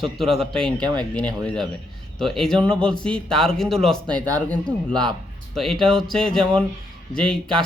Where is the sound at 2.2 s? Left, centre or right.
Centre.